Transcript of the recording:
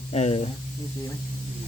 เออ มีสีไหม